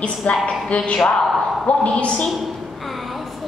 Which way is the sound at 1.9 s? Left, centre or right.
Left.